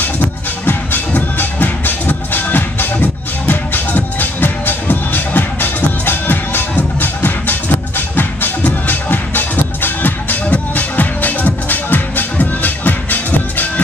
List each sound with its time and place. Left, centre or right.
0.7 s music: left